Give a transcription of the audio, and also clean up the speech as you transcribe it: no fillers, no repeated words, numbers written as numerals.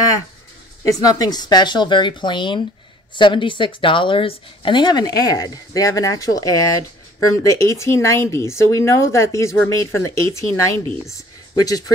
It's nothing special, very plain. $76. And they have an ad. They have an actual ad from the 1890s. So we know that these were made from the 1890s, which is pretty.